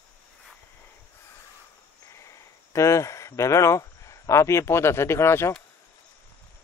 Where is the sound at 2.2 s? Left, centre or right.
Left.